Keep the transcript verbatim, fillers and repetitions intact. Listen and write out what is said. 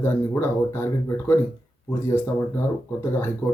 దాన్ని కూడా ఒక టార్గెట్ పెట్టుకొని పూర్తి చేస్తామంటున్నారు. కొత్తగా హైకోర్టు.